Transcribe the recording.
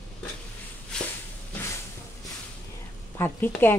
ผัดพริกแกง